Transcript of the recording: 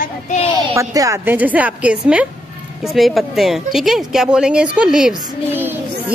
पत्ते आते हैं, जैसे आपके इसमें ये पत्ते हैं, ठीक है। क्या बोलेंगे इसको? लीव्स।